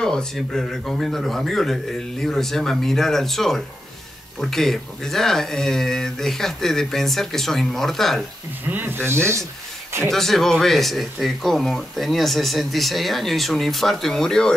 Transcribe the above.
Yo siempre recomiendo a los amigos el libro que se llama Mirar al Sol. ¿Por qué? Porque ya dejaste de pensar que sos inmortal, ¿entendés? Entonces vos ves cómo tenía 66 años, hizo un infarto y murió.